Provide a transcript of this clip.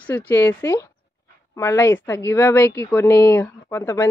చేసి మళ్ళీ ఇస్తా. గివ్ అవేకి కొంతమంది.